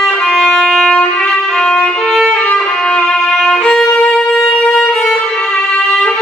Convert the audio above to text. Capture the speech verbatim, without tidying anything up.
(no speech)